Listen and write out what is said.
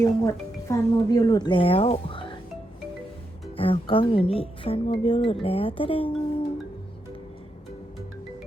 หมดฟันโมบิลหลุดแล้ว อ้าวกล้องอยู่นี่ ฟันโมบิลหลุดแล้วตะดึง